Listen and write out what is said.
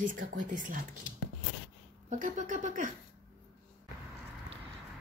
Какой ты сладкий. Пока-пока-пока.